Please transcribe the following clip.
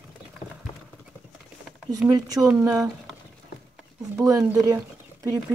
Измельченная в блендере.